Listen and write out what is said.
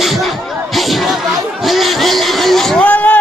Hey, hola, hola, hola.